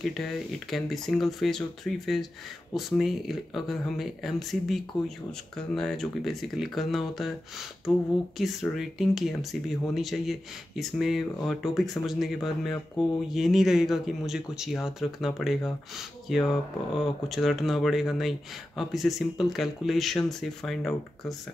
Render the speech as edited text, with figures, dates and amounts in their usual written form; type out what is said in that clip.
है, it can be single phase और three phase. उसमें अगर हमें MCB को यूज़ करना है, जो कि बेसिकली करना होता है, तो वो किस रेटिंग की MCB होनी चाहिए। इसमें टॉपिक समझने के बाद में आपको ये नहीं रहेगा कि मुझे कुछ याद रखना पड़ेगा या कुछ रटना पड़ेगा, नहीं, आप इसे सिंपल कैलकुलेशन से फाइंड आउट कर सकते।